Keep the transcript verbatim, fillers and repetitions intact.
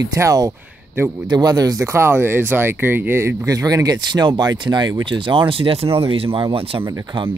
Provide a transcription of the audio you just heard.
Tell the, the weather is, the cloud is like, it, because we're gonna get snow by tonight, which is honestly, that's another reason why I want summer to come.